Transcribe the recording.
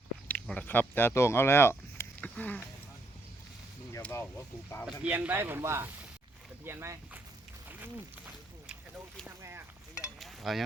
เอาละครับจ่าโต้งเอาแล้ว มึงอย่าเบ้าว่ากูปลา ตะเพียนไปผมว่า ตะเพียนไหม กระโดงกินทำไงอ่ะ เอายัง